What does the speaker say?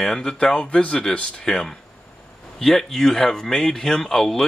That thou visitest him? Yet you have made him a little.